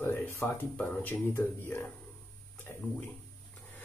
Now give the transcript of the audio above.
Vabbè, il Fatip non c'è niente da dire, è lui.